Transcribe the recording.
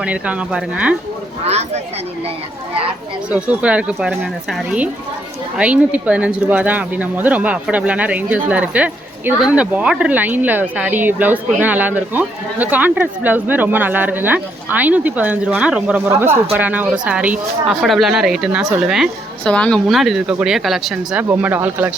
பண்ணியிருக்காங்க பாருங்கள். ஸோ சூப்பராக இருக்குது பாருங்கள் அந்த saree. 515 ரூபா தான் அப்படின்னும் போது ரொம்ப அஃபோர்டபுளான ரேஞ்சஸில் இருக்குது. இதுக்கு வந்து இந்த பார்டர் லைனில் saree blouse கொடுத்தா நல்லா இருந்திருக்கும். இந்த கான்ட்ராஸ்ட் ப்ளவுஸுமே ரொம்ப நல்லா இருக்குங்க. 515 ரூபானா ரொம்ப ரொம்ப ரொம்ப சூப்பரான ஒரு saree, அஃபோர்டபுளான ரேட்டுன்னு தான் சொல்லுவேன். ஸோ வாங்க, முன்னாடி இருக்கக்கூடிய கலெக்ஷன்ஸை, பொம்மை டால் கலெக்ஷன்.